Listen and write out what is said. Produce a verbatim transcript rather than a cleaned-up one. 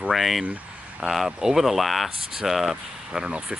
Rain uh, over the last, uh, I don't know,